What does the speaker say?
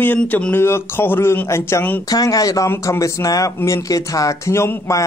មានជំនឿខុសរឿងអញ្ចឹង។ ខាងឯកឧត្តមខំវាសនាមានគេថាខ្ញុំបាន។